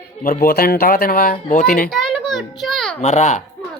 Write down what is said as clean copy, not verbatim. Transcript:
మరి బోత తింటావా తినవా? బోతినే. మర్రా.